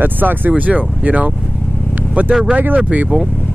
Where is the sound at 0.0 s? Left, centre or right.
Right.